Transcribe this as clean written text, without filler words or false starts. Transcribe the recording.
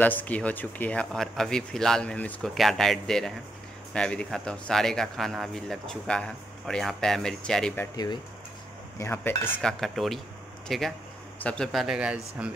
Plus की हो चुकी है और अभी फ़िलहाल में हम इसको क्या डाइट दे रहे हैं मैं अभी दिखाता हूँ। सारे का खाना अभी लग चुका है और यहाँ पे है मेरी चेरी बैठी हुई, यहाँ पे इसका कटोरी, ठीक है। सबसे पहले गाइस हम